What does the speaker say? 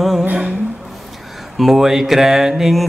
មួយក្រែនាង។